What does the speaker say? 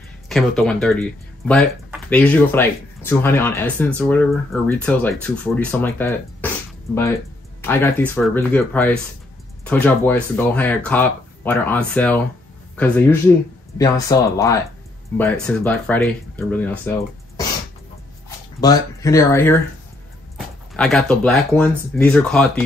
Came up to 130. But they usually go for like 200 on SSENSE or whatever, or retail's like 240, something like that. But I got these for a really good price. Told y'all boys to go ahead and cop while they're on sale, because they usually be on sale a lot. But since Black Friday, they're really on sale. But here they are right here. I got the black ones. These are called the